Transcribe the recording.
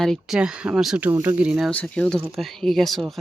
আর একটা আমার ছোটো মোটো গ্রিন হাউস কেউ দেখো এই গাছও।